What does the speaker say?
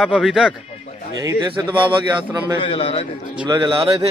आप अभी तक यहीं थे सिद्ध बाबा के आश्रम में चूल्हा जला रहे थे।